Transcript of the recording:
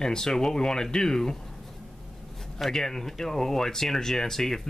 And so what we want to do, again, well, it's the energy density. If